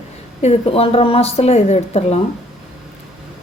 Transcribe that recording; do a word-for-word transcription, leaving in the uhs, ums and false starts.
இதுக்கு ஒன்றரை மாதத்தில் இது எடுத்துடலாம்.